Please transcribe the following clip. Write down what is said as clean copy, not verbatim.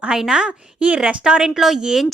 ఆయన ఈ రెస్టారెంట్లో ఏం